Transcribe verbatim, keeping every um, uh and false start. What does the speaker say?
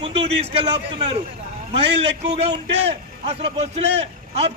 ముందుకు తీసుకెళ్ళి ఆపుతున్నారు. మహిళలు ఎక్కువగా ఉంటే అసలు బస్సులే.